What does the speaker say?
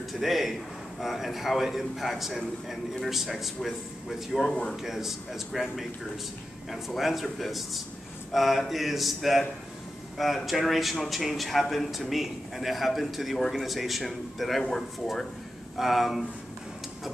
Today and how it impacts and intersects with your work as grantmakers and philanthropists is that generational change happened to me, and it happened to the organization that I work for.